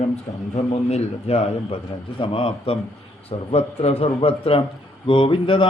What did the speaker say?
സ്കന്ധം 1 അധ്യായം 15 സമാപ്തം. സർവത്ര സർവത്ര ഗോവിന്ദ.